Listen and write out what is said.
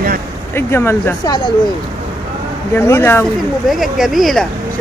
إيه الجمال ده؟ بصي على الألوان. جميلة قوي. المبهجه الجميلة.